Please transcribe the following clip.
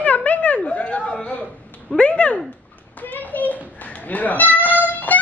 Vengan, vengan. Vengan. Mira.